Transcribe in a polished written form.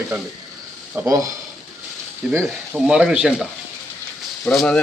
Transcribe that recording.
അപ്പോൾ ഇത് ഉമ്മാടെ കൃഷിയാണ് കേട്ടോ. ഇവിടെ.